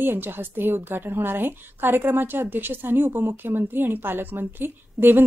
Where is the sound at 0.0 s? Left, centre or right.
Right.